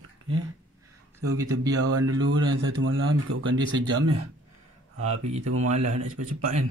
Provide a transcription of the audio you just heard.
Okay. So kita biarkan dulu dalam satu malam, ikutkan dia sejam je. Tapi kita pun malas nak cepat-cepat kan.